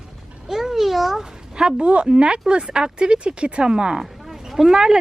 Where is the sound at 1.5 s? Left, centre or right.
Right.